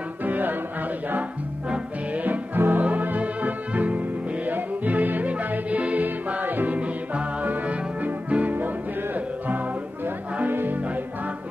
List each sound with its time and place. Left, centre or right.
0.2 s music: right
2.2 s music: right
6.0 s music: right
10.4 s music: right